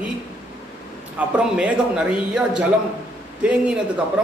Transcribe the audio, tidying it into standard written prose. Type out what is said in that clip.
அப்புறம் மேகம் நிறைய ஜலம் தேங்கினதுக்கு அப்புறம்.